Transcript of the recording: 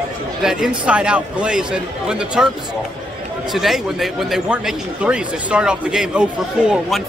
That inside-out plays, and when the Terps today, when they weren't making threes, they started off the game 0 for 4, 1